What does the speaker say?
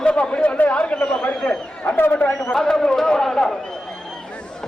இல்லப்பா, இல்ல, யாருக்கு இல்லப்பா பரிசு? அண்டா மட்டும் வாங்கிட்டு போ. அண்டா.